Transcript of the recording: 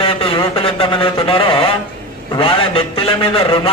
అయితే యువకులు ఎంతమంది అయితే ఉన్నారో వాళ్ళ నెత్తిల మీద.